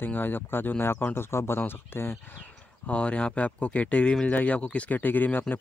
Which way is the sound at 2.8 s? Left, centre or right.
Centre.